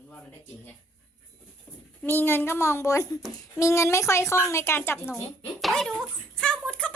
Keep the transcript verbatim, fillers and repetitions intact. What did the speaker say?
ว่ามันได้กินไง มีเงินก็มองบน มีเงินไม่ค่อยคล่องในการจับหนูเฮ้ยดูข้าวมุดเข้า